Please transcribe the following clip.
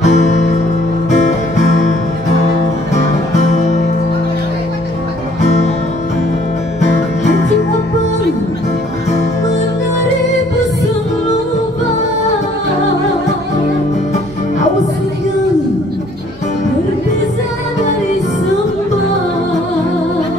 Hancing abang menari busung lubang, awas ligang berbeza dari sembah.